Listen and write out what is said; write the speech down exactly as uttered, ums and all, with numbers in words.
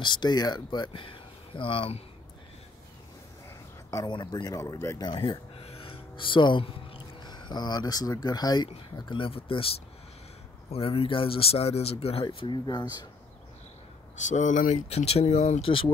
Stay at, but um, I don't wanna bring it all the way back down here. So uh, this is a good height. I can live with this. Whatever you guys decide is a good height for you guys. So let me continue on with this work.